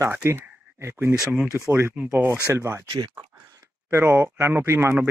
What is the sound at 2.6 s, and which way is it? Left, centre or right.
Speech, right.